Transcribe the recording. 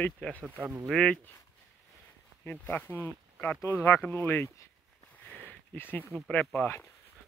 Essa tá no leite. A gente tá com 14 vacas no leite e 5 no pré-parto.